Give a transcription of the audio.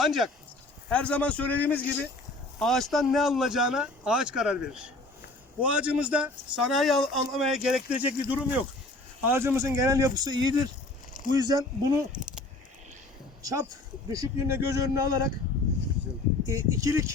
Ancak her zaman söylediğimiz gibi ağaçtan ne alınacağına ağaç karar verir. Bu ağacımızda sanayi almaya gerektirecek bir durum yok. Ağacımızın genel yapısı iyidir. Bu yüzden bunu çap düşüklüğüne göz önüne alarak ikilik.